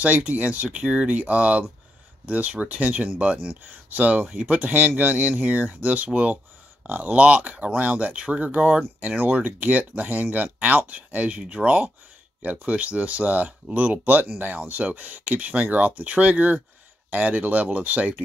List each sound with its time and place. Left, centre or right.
0.0 s speech: right